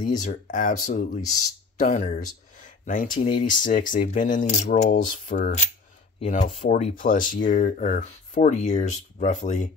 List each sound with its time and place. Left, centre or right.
0.0 s speech: left